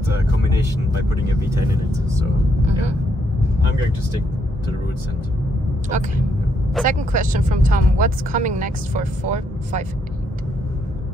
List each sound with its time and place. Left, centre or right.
2.6 s speech: centre
6.8 s speech: right